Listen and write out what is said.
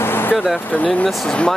Good afternoon, this is Mike.